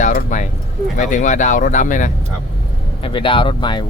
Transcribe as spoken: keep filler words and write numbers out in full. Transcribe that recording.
ดาวรถใหม่หมายถึงว่าดาวรถดำเลยนะ ครับ ให้ไปดาวรถใหม่